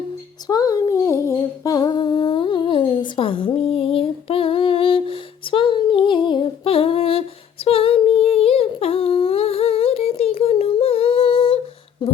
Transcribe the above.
Swamy Ayyappa, Swamy Ayyappa, Swamy Ayyappa, Swamy Ayyappa, Harathi గునుమా.